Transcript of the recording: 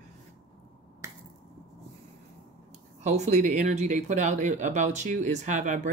Hopefully the energy they put out there about you is high vibration.